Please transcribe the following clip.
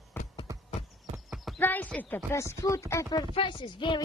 Rice is the best food ever. Rice is very.